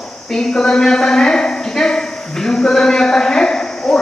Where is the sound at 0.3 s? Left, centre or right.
Centre.